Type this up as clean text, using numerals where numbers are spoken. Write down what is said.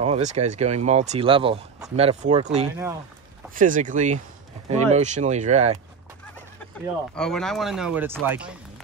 Oh, this guy's going multi-level, metaphorically, physically, and emotionally dry. Yeah. Oh, and I want to know what it's like.